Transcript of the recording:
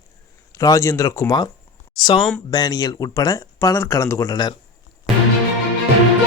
ராஜேந்திரகுமார், சாம் பேனியல் உட்பட பலர் கலந்து கொண்டனர்.